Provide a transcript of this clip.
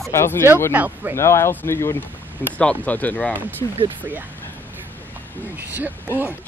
I also knew you wouldn't. No, I also knew you wouldn't stop until I turned around. I'm too good for you. Shit. Oh.